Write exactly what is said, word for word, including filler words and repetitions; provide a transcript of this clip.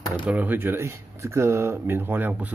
很多人会觉得，哎，这个棉花量不是。